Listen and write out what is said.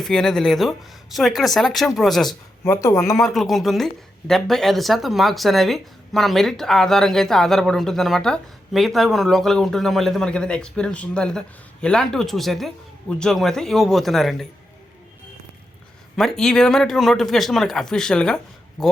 Fee అనేది లేదు. So ఇక్కడ సెలక్షన్ ప్రాసెస్ మొత్తం 100 మార్కులకు ఉంటుంది. 75% మార్క్స్ అనేవి మన మెరిట్ ఆధారంగా అయితే ఆధారపడి ఉంటుందన్నమాట. మిగతావి మనం లోకల్గా ఉంటున్నామా లేదా, మనకి ఏదైనా ఎక్స్పీరియన్స్ ఉందా లేదా, ఇలాంటివి చూసి అయితే ఉద్యోగం అయితే ఇవ్వబోతున్నారండి. మరి ఈ విధమైనటువంటి నోటిఫికేషన్ మనకి అఫీషియల్గా.